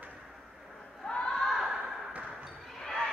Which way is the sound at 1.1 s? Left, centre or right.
Left.